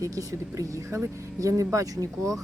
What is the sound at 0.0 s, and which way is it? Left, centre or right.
Speech, right.